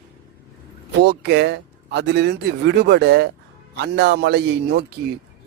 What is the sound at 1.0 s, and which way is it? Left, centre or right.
A man's voice, right.